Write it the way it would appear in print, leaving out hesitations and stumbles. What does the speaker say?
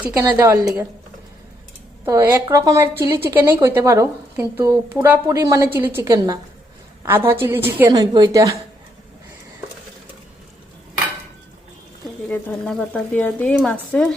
চিকেনে দেওয়ার লিগে। তো এক রকমের চিলি চিকেনই কইতে পারো, কিন্তু পুরাপুরি মানে চিলি চিকেন না, আধা চিলি চিকেন হইব এটা। এদিকে ধনিয়া পাতা দিয়ে দিই মাছে।